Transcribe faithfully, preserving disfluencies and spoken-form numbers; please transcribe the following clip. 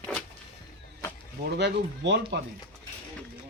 বড় ব্যাগও বল পাবে।